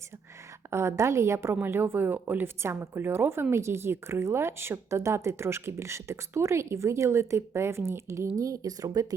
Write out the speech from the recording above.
Далі я промальовую олівцями кольоровими її крила, щоб додати трошки більше текстури і виділити певні лінії і зробити.